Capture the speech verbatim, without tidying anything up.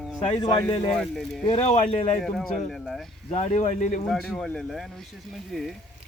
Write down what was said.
Size वाढलेली आहे, वाढलेली आहे. पेरा वाढलेला आहे पेरा तुमचं, वाढलेला आहे, जाडी वाढलेली, उंची जाडी वाढलेला आहे. आणि विशेष म्हणजे.